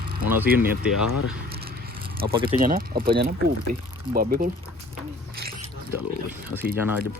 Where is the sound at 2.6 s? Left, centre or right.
Right.